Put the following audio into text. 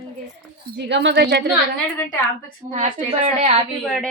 ಜಿಗಮಗ ಜಾತ್ರೆ. 12 ಗಂಟೆ ಆಗ್ಬೇಕು. Happy birthday, happy birthday.